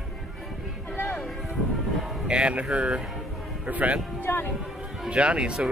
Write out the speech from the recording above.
Hello. And her friend? Johnny. Johnny. So